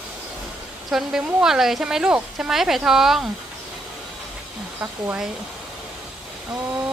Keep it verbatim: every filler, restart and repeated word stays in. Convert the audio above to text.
ชนไปมั่วเลยใช่ไหมลูก ใช่ไหมไผ่ทอง อ่ะป้ากวย โอ้